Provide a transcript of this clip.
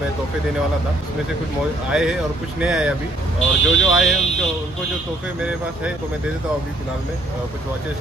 मैं तोहफे देने वाला था, उसमें से कुछ आए हैं और कुछ नहीं आए अभी। और जो जो आए हैं उनको जो तोहफे मेरे पास है तो मैं दे देता हूँ अभी फ़िलहाल में। कुछ वॉचेस।